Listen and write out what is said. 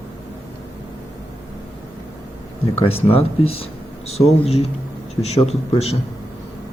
Якась надпись Солджі, чи що тут пише?